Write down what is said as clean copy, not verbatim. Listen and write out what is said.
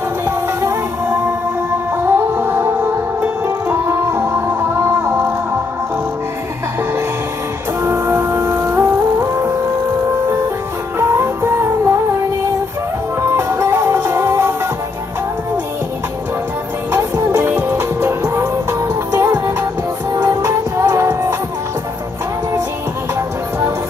Perfect energy, yeah, we flawless.